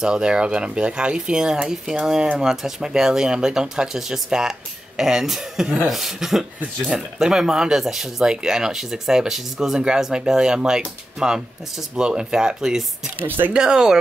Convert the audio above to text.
So they're all going to be like, how you feeling? How you feeling? I want to touch my belly. And I'm like, don't touch, it's just fat. And it's just fat. Like my mom does that. She's like, I know she's excited, but she just goes and grabs my belly. I'm like, Mom, that's just bloat and fat, please. And she's like, no. And